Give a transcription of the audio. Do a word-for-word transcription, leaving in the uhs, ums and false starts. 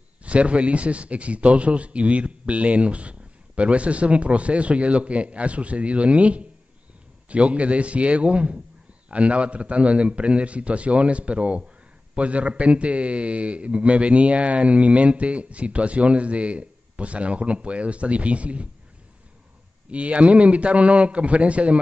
Ser felices, exitosos y vivir plenos. Pero ese es un proceso y es lo que ha sucedido en mí. Yo Sí. quedé ciego, andaba tratando de emprender situaciones, pero pues de repente me venía en mi mente situaciones de, pues a lo mejor no puedo, está difícil. Y a mí me invitaron a una conferencia de